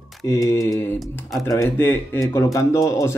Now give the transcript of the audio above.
A través de colocando, o sea,